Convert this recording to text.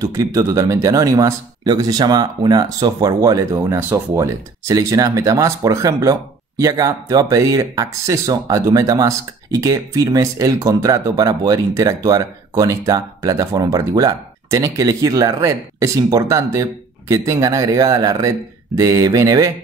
Tus cripto totalmente anónimas, lo que se llama una software wallet o una soft wallet. Seleccionás MetaMask, por ejemplo, y acá te va a pedir acceso a tu MetaMask y que firmes el contrato para poder interactuar con esta plataforma en particular. Tenés que elegir la red. Es importante que tengan agregada la red de BNB.